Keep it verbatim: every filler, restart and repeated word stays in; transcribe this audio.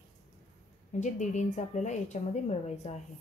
म्हणजे दीड इंच आपल्याला याच्यामध्ये मिळवायचं आहे.